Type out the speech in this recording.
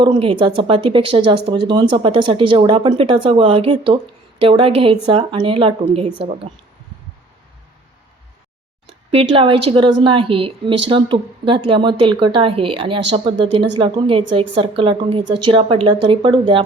करून घ्यायचा. चपातीपेक्षा जास्त म्हणजे 2 चपात्यासाठी जेवढा आपण पिठाचा गोळा घेतो तेवढा घ्यायचा आणि लाटून घ्यायचा. बघा, पीठ लावायची गरज नाही, मिश्रण तूप घातल्यामुळे तेलकट आहे आणि अशा पद्धतीनेच लाटून घ्यायचं, एकसारखं लाटून घ्यायचं. चिरा पडला तरी पडू द्या.